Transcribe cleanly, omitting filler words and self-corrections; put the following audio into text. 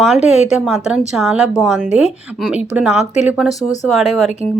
Quality అయితే మాత్రం చాలా బాగుంది. ఇప్పుడు నాకు తెలియకుండా షూస్ వాడే వారికి.